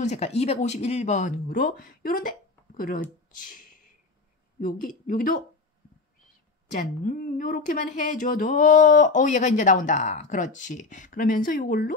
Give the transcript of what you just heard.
색깔 251번으로 요런데, 그렇지. 여기도 짠, 요렇게만 해줘도 얘가 이제 나온다. 그렇지. 그러면서 요걸로.